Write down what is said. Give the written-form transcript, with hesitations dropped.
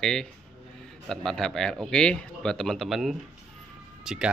Oke, tanpa ada PR. Oke, buat teman-teman, jika